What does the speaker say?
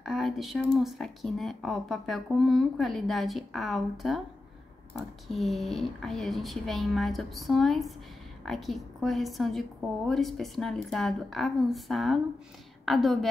Ai, deixa eu mostrar aqui, né? Ó, papel comum, qualidade alta. Ok. Aí a gente vem em mais opções. Aqui, correção de cores, personalizado avançado. Adobe.